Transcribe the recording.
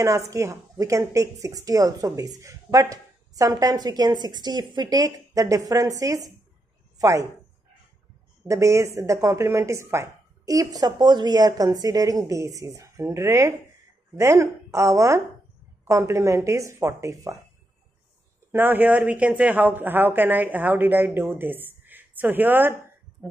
Ask we can take 60 also base, but sometimes we can 60 if we take, the difference is 5. The base, the complement is 5. If suppose we are considering base is 100, then our complement is 45. Now here we can say how did I do this? So here